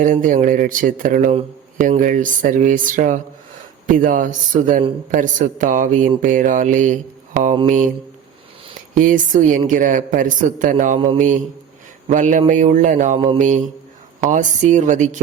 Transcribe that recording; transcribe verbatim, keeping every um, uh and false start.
இருந்து எங்களை ரட்சித்தருளும். எங்கள் சர்வேஸ்வரா, பிதா, சுதன், பரிசுத்த ஆவியின் பெயராலே ஆமீன். இயேசு என்கிற பரிசுத்த நாமமே, வல்லமையுள்ள நாமமே, ஆசீர்வதிக்க.